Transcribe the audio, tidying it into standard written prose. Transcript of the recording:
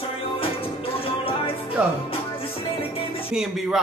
Yo. PNB Rock.